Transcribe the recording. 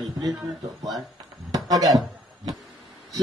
Replacement of one. Others.